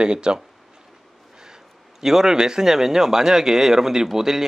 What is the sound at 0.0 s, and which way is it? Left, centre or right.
Speech, right.